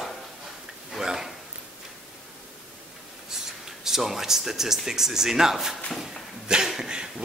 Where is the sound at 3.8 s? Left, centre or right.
Centre.